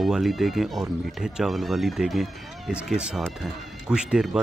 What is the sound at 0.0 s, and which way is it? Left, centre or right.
Speech, centre.